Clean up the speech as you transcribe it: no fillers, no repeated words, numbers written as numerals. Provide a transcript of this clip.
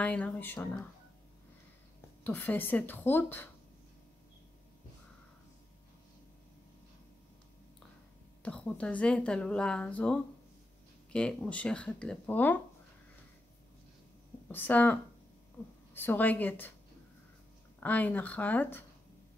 העין הראשונה. תופסת חוט, את החוט הזה, את הלולה הזו, אוקיי, מושכת לפה, עושה, סורגת עין אחת.